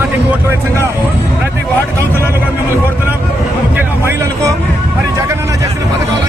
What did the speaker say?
పార్టీకి ఓటు వేసంగా ప్రతి వార్డు కౌన్సిలర్లు కూడా మిమ్మల్ని కోరుతున్నాం. ముఖ్యంగా మహిళలకు మరి జగనన్న చేసిన పథకాలు.